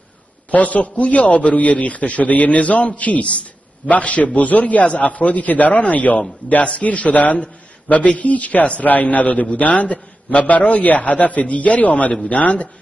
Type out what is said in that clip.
پاسخگوی آبروی ریخته شده نظام کیست؟ بخش بزرگی از افرادی که در آن ایام دستگیر شدند و به هیچ کس رأی نداده بودند و برای هدف دیگری آمده بودند.